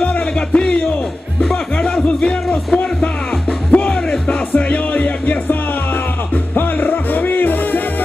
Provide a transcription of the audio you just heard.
El gatillo, va a jalar sus fierros, puerta, puerta, señor, y aquí está al rojo vivo.